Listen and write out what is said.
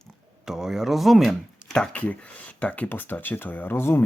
To ja rozumiem. Takie postacie to ja rozumiem.